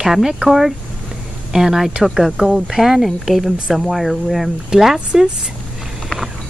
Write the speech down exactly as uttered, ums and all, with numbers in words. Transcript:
Cabinet card, and I took a gold pen and gave him some wire rim glasses.